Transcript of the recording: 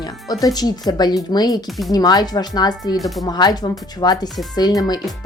Оточіть себе людьми, які піднімають ваш настрій і допомагають вам почуватися сильними і